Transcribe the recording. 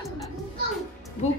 भूख।